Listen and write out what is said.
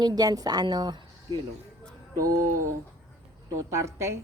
Nyo dyan sa ano? Kilo. 230.